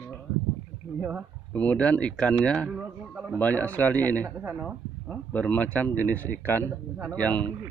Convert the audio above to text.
Kemudian ikannya banyak sekali ini, bermacam jenis ikan yang